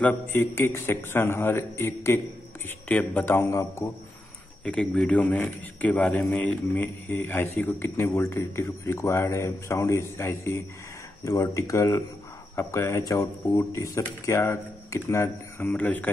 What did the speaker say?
मतलब एक एक सेक्शन, हर एक एक स्टेप बताऊंगा आपको एक एक वीडियो में। इसके बारे में आईसी को कितने वोल्टेज की रिक्वायर्ड है, sound IC, vertical, आपका एच आउटपुट, ये सब क्या कितना मतलब इसका।